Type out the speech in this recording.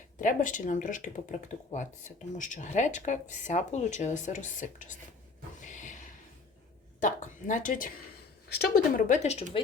Треба ще нам трошки попрактикуватися, тому що гречка вся получилася розсипчаста. Так, значить, що будемо робити, щоб вийти?